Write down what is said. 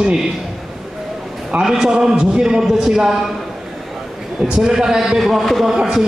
Minute. আমি চরম ঝুঁকির মধ্যে ছিলাম, ছেলেটার এক বেগ রক্ত দরকার ছিল।